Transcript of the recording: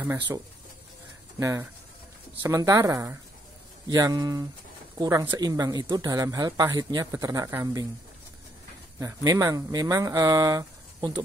Masuk. Nah, sementara yang kurang seimbang itu dalam hal pahitnya beternak kambing. Nah, memang untuk